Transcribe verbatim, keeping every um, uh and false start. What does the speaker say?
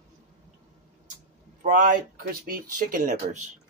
Fried crispy chicken livers.